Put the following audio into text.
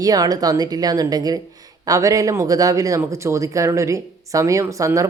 ഈ ആൾ തന്നിട്ടില്ല എന്നുണ്ടെങ്കിൽ അവരെല്ലാം മുഖതാവിൽ നമുക്ക് ചോദിക്കാനുള്ളൊരു സമയം സന്ദർഭം.